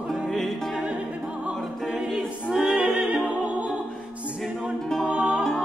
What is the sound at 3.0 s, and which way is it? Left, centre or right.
Music, centre.